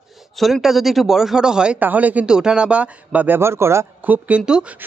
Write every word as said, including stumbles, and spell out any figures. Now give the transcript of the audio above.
সোলিংটা যদি একটু বড় সড়ো হয় তাহলে কিন্তু ওঠানামা বা ব্যবহার করা খুব কিন্তু।